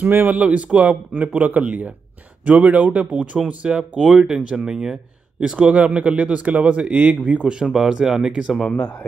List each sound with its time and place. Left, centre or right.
0.0 s speech: right
0.4 s speech: right
3.1 s speech: centre
8.7 s speech: left